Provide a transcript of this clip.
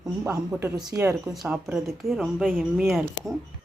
ரொம்ப அம்புட்டு ருசியாக இருக்கும் சாப்பிட்றதுக்கு, ரொம்ப எம்மியாக இருக்கும்.